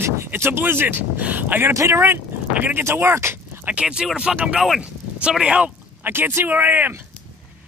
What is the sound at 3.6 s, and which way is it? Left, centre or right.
Speech, centre.